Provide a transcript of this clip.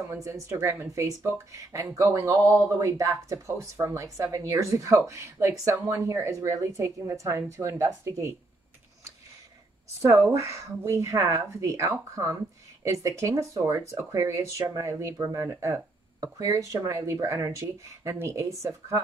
Someone's Instagram and Facebook and going all the way back to posts from like 7 years ago. Like someone here is really taking the time to investigate. So we have the outcome is the King of Swords, Aquarius, Gemini, Libra, Aquarius, Gemini, Libra energy, and the Ace of Cups.